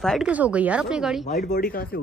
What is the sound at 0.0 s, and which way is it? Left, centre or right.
Speech, centre.